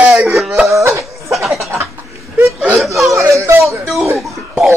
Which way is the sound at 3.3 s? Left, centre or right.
Right.